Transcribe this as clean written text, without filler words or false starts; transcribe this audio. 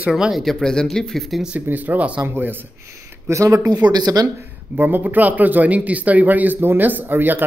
Sarma এতিয়া presently 15 Chief Minister of Assam হৈ আছে। Question number 247, Brahmaputra after joining Teesta River is known as, আৰু ইয়াৰ।